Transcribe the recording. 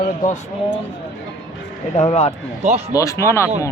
10 মণ, এটা হবে 8 মণ। 10 মণ 8 মণ।